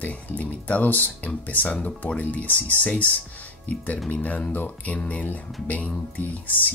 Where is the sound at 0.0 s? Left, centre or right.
Left.